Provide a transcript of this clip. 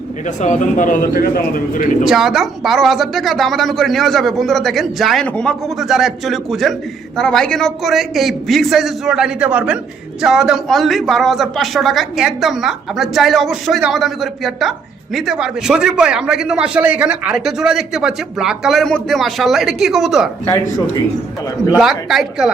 এটা চাওয়া দাম 12,000 টাকা, দামাদামি করে নিতে। চা দাম 12,000 টাকা, দামাদামি করে নেওয়া যাবে। বন্ধুরা দেখেন, জায়েন্ট হোমা কবুতর যারা অ্যাকচুয়ালি খুঁজেন তারা বাইকে নক করে এই বিগ সাইজের জোড়াটা নিতে পারবেন। চাওয়া দাম অনলি 12,500 টাকা, একদম না। আপনার চাইলে অবশ্যই দামাদামি করে পেয়ারটা নিতে পারবেন। সজীব ভাই, আমরা কিন্তু মার্শাল্লাহ এখানে আরেকটা জোড়া দেখতে পাচ্ছি ব্ল্যাক কালারের মধ্যে। মার্শাল্লাহ, এটা কি কবুতর? Kite shocking. Black kite colour.